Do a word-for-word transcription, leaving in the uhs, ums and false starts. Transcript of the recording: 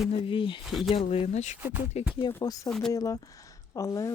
Нові ялиночки тут, які я посадила, але